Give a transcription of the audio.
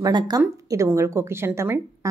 வணக்கம், இது உங்கள் கோகிஷன் தமிழ். நான்